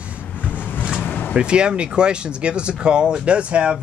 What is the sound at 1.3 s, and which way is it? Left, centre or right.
Speech, centre.